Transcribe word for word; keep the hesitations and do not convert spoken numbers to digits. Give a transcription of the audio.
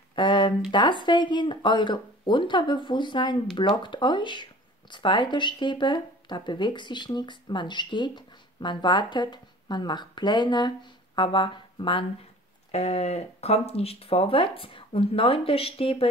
Ähm, deswegen eure Unterbewusstsein blockt euch. Zweite Stäbe, da bewegt sich nichts, man steht, man wartet, man macht Pläne, aber man äh, kommt nicht vorwärts. Und neunte Stäbe,